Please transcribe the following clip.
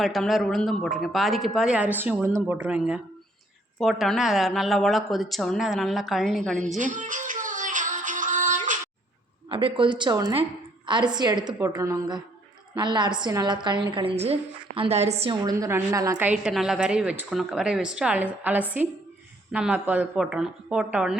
Tumbler உளுந்தும் போட்டிருக்கேன். பாதிக்கு பாதி அரிசியும் உளுந்தும் போட்டுருவேங்க. போட்டோடனே அதை நல்லா ஒலை கொதித்த உடனே அதை நல்லா கழனி கழிஞ்சு அப்படியே கொதித்த உடனே அரிசி எடுத்து போட்டுறணுங்க. நல்லா அரிசி நல்லா கழனி கழிஞ்சு அந்த அரிசியும் உளுந்தும் நல்லா கைட்டை நல்லா விரவி வச்சுக்கணும். விரவி வச்சுட்டு அலசி நம்ம இப்போ அதை போட்டுறணும். போட்ட உடனே.